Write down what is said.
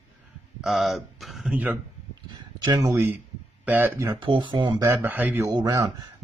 You know, generally bad, you know, poor form, bad behavior all round.